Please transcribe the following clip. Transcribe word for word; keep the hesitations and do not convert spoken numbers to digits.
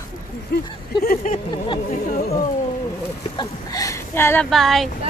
יאללה ביי.